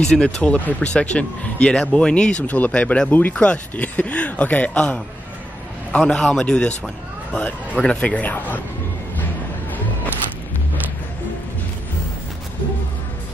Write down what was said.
He's in the toilet paper section. Yeah, that boy needs some toilet paper. That booty crusty. Okay, I don't know how I'm gonna do this one, but we're gonna figure it out.